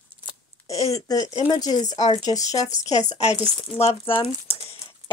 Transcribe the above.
The images are just chef's kiss. I just love them.